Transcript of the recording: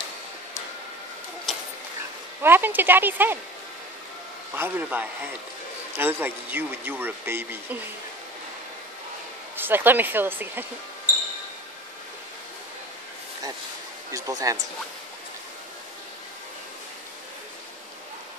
What happened to Daddy's head? What happened to my head? I look like you when you were a baby. She's like, let me feel this again. Use both hands.